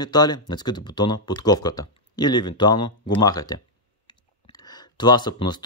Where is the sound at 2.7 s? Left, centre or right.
Left.